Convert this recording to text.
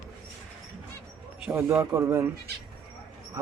সবাই দোয়া করবেন।